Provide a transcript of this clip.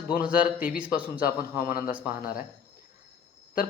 2023पासूनचा आपण हवामान अंदाज पाहणार आहे. तर.